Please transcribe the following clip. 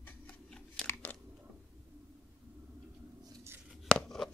(no speech)